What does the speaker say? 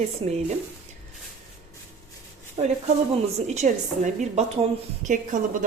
Kesmeyelim. Böyle kalıbımızın içerisine bir baton kek kalıbı da